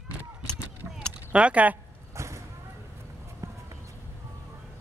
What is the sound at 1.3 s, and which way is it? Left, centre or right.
Speech, centre.